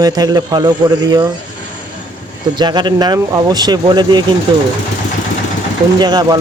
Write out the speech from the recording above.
হয়ে থাকলে ফলো করে দিও। তো জায়গাটার নাম অবশ্যই বলে দিও কিন্তু, কোন জায়গা বলো।